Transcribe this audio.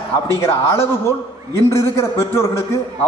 அப்படிங்கிற அளவுகோல் இன்று இருக்கிற பெற்றோர்களுக்கு.